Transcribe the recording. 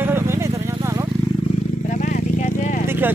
Kayak ini ternyata loh. Berapa? 3 aja. 3.